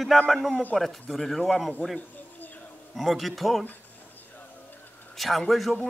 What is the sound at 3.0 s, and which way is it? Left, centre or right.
Speech, centre.